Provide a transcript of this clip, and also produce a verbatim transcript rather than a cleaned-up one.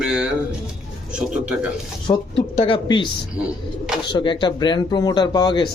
সত্তর টাকা। সত্তর টাকা পিস। দর্শক, একটা ব্র্যান্ড প্রমোটার পাওয়া গেছে।